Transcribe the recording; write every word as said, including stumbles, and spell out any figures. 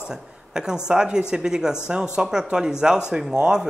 Está cansado de receber ligação só para atualizar o seu imóvel?